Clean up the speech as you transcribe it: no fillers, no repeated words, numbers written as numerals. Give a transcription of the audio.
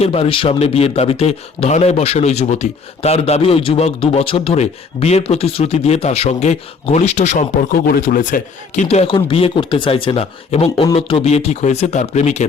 বাড়ির সামনে বিয়ের দাবিতে ধর্নায় বসেন ওই যুবতী। তার দাবি, ওই যুবক 2 বছর ধরে বিয়ের প্রতিশ্রুতি দিয়ে তার সঙ্গে ঘনিষ্ঠ সম্পর্ক গড়ে তুলেছে, কিন্তু এখন বিয়ে করতে চাইছে না এবং অন্যত্র বিয়ে ঠিক হয়েছে তার প্রেমিকের।